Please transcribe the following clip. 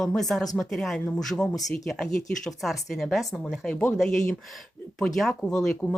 Ми зараз в матеріальному живому світі, а є ті, що в Царстві Небесному, нехай Бог дає їм подяку велику.